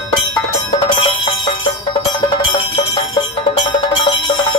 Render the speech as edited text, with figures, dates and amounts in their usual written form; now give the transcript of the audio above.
(no speech)